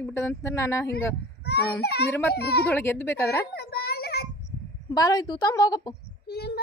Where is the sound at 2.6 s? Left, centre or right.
Centre.